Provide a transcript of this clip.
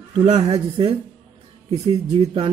तुला है जिसे किसी जीवित प्राणी।